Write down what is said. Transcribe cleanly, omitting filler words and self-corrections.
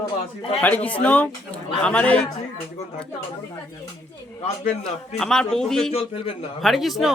হরে কৃষ্ণ। আমার এই কাঁদবেন না, আমার বৌদি। জল ফেলবেন না। হরে কৃষ্ণ।